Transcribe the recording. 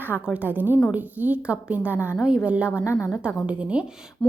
ಹಾಕೊಳ್ತಾ ಇದ್ದೀನಿ. ನೋಡಿ, ಈ ಕಪ್ಪಿಂದ ನಾನು ಇವೆಲ್ಲವನ್ನು ನಾನು ತಗೊಂಡಿದ್ದೀನಿ.